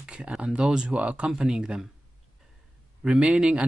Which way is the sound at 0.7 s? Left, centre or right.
Centre.